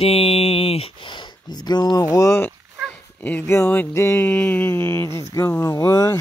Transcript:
Down. It's going what? It's going down. It's going what?